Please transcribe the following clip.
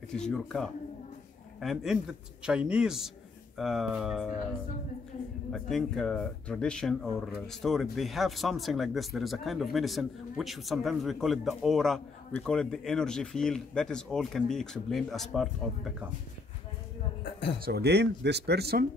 It is your ka. And in the Chinese, I think, tradition or story, they have something like this. There is a kind of medicine which sometimes we call it the aura, we call it the energy field. That is all can be explained as part of the ka. So again, this person.